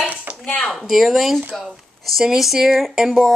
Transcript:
Now. Deerling. Go. Simisear, Emboar.